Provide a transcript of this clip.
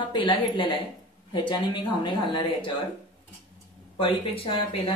हा पेला घेतलेला आहे, ह्याच्याने मी घावणे घालणार आहे. याच्यावर पळीपेक्षा या पेला.